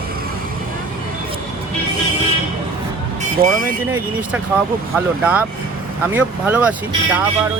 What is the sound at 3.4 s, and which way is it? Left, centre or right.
Speech, right.